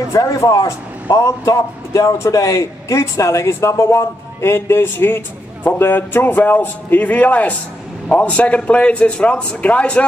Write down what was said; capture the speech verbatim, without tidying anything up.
Very fast on top there today. Keith Snelling is number one in this heat from the two valves E V L S. On second place is Frans Grijzer.